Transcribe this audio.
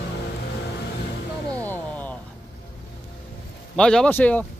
많이 잡았어요.